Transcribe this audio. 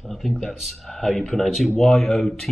I think that's how you pronounce it, Yotei.